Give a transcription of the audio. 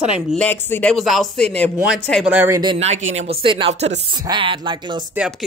Her name Lexi. They was all sitting at one table area, and then Nike and them was sitting off to the side like little step kids.